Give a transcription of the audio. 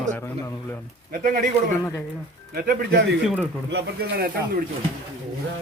നെറ്റം കടി കൊടുക്കണം. നെറ്റെ പിടിച്ചാൽ മതി. നിങ്ങൾ അപ്പുറത്ത് നെറ്റം ഒന്ന് പിടിച്ചോളൂ.